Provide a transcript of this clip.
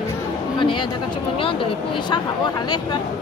Koj niam, koj tsis mus nyob ntawm kuj ib sab qhov ua hav lej.